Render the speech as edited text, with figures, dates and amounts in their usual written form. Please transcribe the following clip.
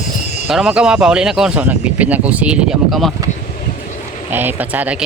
Karon mga kauma, pauli na ko. So nagbitbit na ko sili di mga kauma. Kay patsada kay.